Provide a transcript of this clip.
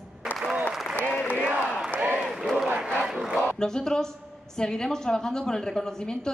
Nosotros seguiremos trabajando por el reconocimiento.